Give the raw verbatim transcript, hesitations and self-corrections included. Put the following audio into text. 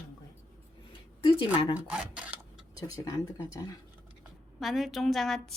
뜨지 말라고. 접시가 안 들어가잖아. 마늘종 장아찌.